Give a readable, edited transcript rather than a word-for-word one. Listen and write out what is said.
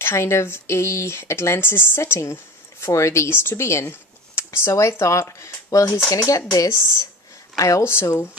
Kind of a Atlantis setting for these to be in. So I thought, well, he's gonna get this. I also